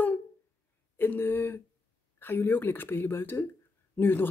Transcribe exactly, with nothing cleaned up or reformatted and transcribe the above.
En uh, gaan jullie ook lekker spelen buiten? Nu het nog